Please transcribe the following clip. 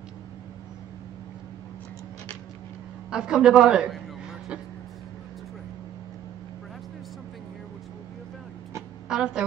I've come to barter. I am no merchant, but let us trade. Perhaps there's something here which will be of value to you. I don't know if there